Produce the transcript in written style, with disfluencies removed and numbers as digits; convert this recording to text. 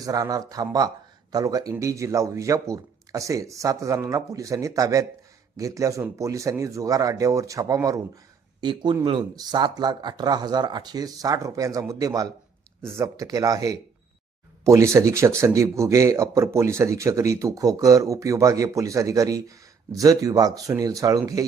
राहणार थांबा, तालुका इंडी, जिल्हा विजापूर असे 7 जणांना पोलिसांनी ताब्यात घेतले असून पोलिसांनी जुगार अड्ड्यावर छापा मारून एकूण मिळून 7,18,860 रुपयांचा मुद्देमाल जप्त केला आहे. पोलीस अधीक्षक संदीप घुगे, अप्पर पोलीस अधीक्षक रितू खोकर, उपविभागीय पोलीस अधिकारी जत विभाग सुनील साळुंखे.